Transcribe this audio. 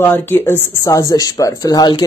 की इस साजिश पर। फिलहाल के।